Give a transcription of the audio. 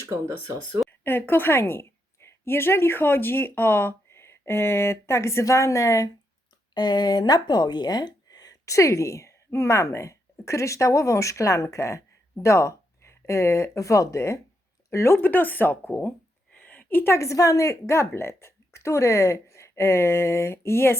Do sosu. Kochani, jeżeli chodzi o tak zwane napoje, czyli mamy kryształową szklankę do wody lub do soku i tak zwany goblet, który jest.